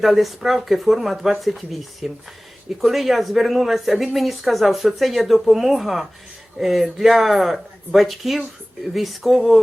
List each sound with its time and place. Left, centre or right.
0.0 s speech: centre